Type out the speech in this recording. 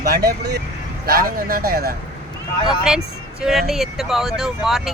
బండి ఎప్పుడు ప్లానింగ్ ఉందంట కదా. ఓ ఫ్రెండ్స్, చూడండి ఎంత బాగుందో మార్నింగ్.